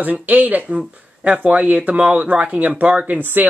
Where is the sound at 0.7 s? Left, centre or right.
Right.